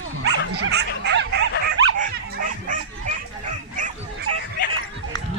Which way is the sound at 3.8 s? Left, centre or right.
Right.